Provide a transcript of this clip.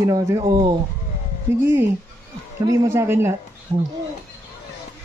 Ginawa sa'yo? Oo. Sige. Sabihin mo sa akin lahat. Oh.